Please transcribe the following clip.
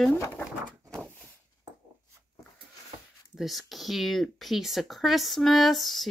This cute piece of Christmas.